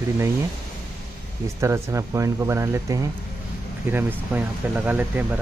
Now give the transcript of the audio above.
नहीं है। इस तरह से हम पॉइंट को बना लेते हैं, फिर हम इसको यहाँ पे लगा लेते हैं।